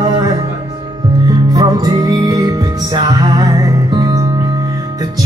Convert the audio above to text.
From deep inside. The